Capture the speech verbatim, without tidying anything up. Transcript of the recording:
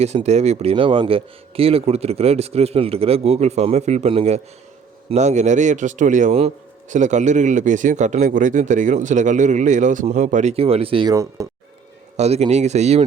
தேவை அப்படின்னா வாங்க, கீழே கொடுத்துருக்கிற டிஸ்கிரிப்ஷனில் இருக்கிற கூகுள் ஃபார்மை ஃபில் பண்ணுங்கள். நாங்கள் நிறைய ட்ரஸ்ட் வழியாகவும் சில கல்லூரிகளில் பேசியும் கட்டணம் குறைத்தும் தருகிறோம். சில கல்லூரிகளில் இலவசமாக படிக்க வழி செய்கிறோம். அதுக்கு நீங்கள் செய்ய வேண்டிய.